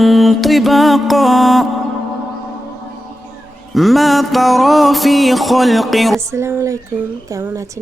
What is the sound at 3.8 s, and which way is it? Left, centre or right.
Music, centre.